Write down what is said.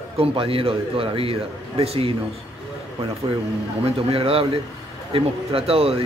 Compañeros de toda la vida, vecinos. Bueno, fue un momento muy agradable. Hemos tratado de